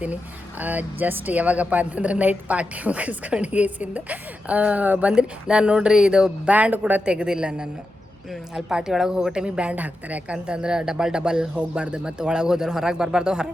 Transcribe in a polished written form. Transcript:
Just ಯಾವಾಗಪ್ಪ ಅಂತಂದ್ರೆ night party ಮುಗಿಸ್ಕೊಂಡು ಗೇಸಿಂದ ಬಂದ್ರಿ. ನಾನು ನೋಡ್ರಿ, ಇದು ಬ್ಯಾಂಡ್ ಕೂಡ ತೆಗೆದಿಲ್ಲ ನಾನು. ಅಲ್ಲಿ ಪಾರ್ಟಿ ಒಳಗೆ ಹೋಗೋ ಟೈಮಿಗೆ ಬ್ಯಾಂಡ್ ಹಾಕ್ತಾರೆ. ಯಾಕಂತಂದ್ರೆ ಡಬಲ್ ಡಬಲ್ ಹೋಗಬಾರ್ದು, ಮತ್ತು ಒಳಗೆ ಹೋದ್ರೆ ಹೊರಗೆ ಬರಬಾರ್ದು, ಹೊರಗೆ.